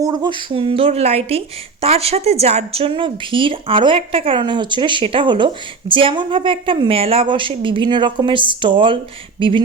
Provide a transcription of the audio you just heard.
অপূর্ব সুন্দর লাইটিং। তার সাথে যার জন্য ভিড় আরও একটা কারণে হচ্ছিলো, সেটা হলো যেমনভাবে একটা মেলা বসে, বিভিন্ন রকমের স্টল, বিভিন্ন।